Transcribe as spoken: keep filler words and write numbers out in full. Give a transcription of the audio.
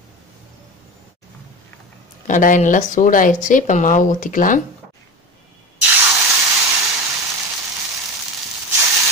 கடாய் நல்லா சூடாயிருச்சு. இப்போ மாவு ஊற்றிக்கலாம்.